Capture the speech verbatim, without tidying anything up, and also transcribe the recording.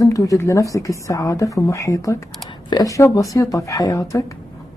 توجد لنفسك السعادة في محيطك، في أشياء بسيطة في حياتك.